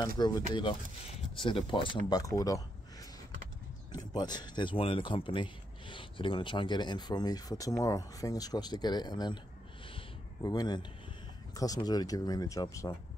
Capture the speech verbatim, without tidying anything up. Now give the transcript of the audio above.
Land Rover dealer said the parts on back order, but there's one in the company, so they're gonna try and get it in for me for tomorrow. Fingers crossed to get it, and then we're winning. Customer's already giving me the job, so.